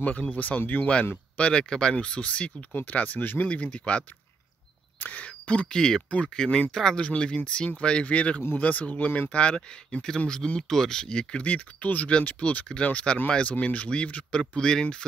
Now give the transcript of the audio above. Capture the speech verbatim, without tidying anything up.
Uma renovação de um ano para acabarem o seu ciclo de contratos em dois mil e vinte e quatro. Porquê? Porque na entrada de dois mil e vinte e cinco vai haver mudança regulamentar em termos de motores e acredito que todos os grandes pilotos quererão estar mais ou menos livres para poderem fazer